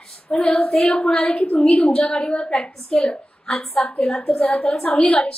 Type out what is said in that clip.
पण ते लोक म्हणाले की तुम्ही तुमच्या गाडीवर प्रॅक्टिस केलं, हात साफ केला तर जरा त्याला चांगली गाडी.